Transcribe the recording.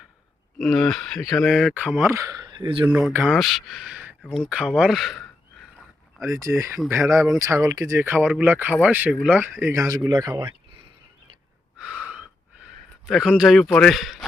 এখানে খামার, এই জন্য ঘাস এবং খাবার, আর এই যে ভেড়া এবং ছাগলকে যে খাবারগুলা খাওয়ায় সেগুলা এই ঘাসগুলা খাওয়ায়। তো এখন যাই উপরে।